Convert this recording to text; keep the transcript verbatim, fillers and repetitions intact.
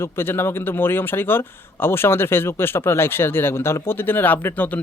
পেজের নামও কিন্তু মরিয়ম শাড়িঘর। অবশ্যই আমাদের ফেসবুক পেজটা আপনারা লাইক শেয়ার দিয়ে রাখবেন, তাহলে প্রতিদিনের আপডেট নতুন।